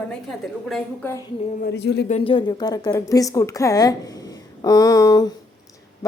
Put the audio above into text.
નાખ્યા તે લુગડા હુકાય ને અમારી જુલીબેન જોજો કારક કારક બિસ્કુટ ખાય.